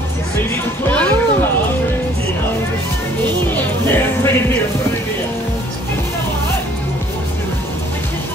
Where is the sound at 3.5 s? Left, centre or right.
Centre.